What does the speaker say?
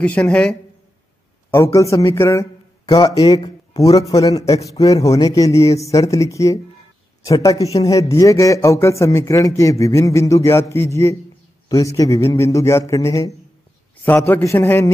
Question है, अवकल समीकरण का एक पूरक फलन x² होने के लिए शर्त लिखिए। छठा क्वेश्चन है, दिए गए अवकल समीकरण के विभिन्न बिंदु ज्ञात कीजिए। तो इसके विभिन्न बिंदु ज्ञात करने हैं। सातवां क्वेश्चन है,